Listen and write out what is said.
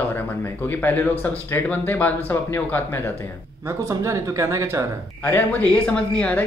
हो रहा है मन में, क्योंकि पहले लोग सब स्ट्रेट बनते हैं, बाद में सब अपनी औकात में आ जाते हैं। मैं कुछ समझा नहीं, तू कहना क्या चाह रहा है? अरे यार मुझे ये समझ नहीं आ रहा।